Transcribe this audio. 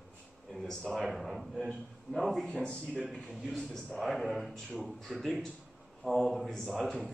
in this diagram. And now we can see that we can use this diagram to predict how the resulting